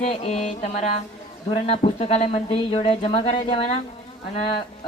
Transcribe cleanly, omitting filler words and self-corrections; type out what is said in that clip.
એ તમારા ધોરણના પુસ્તકાલય મંત્રી જોડે જમા કરાવી દેવાના અને.